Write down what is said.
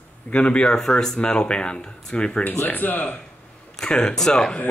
Gonna be our first metal band. It's gonna be pretty insane. So.